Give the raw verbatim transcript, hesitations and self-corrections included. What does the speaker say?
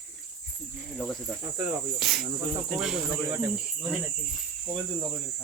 Logo sita.